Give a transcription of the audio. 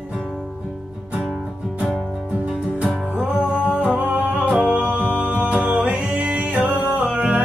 Oh, in your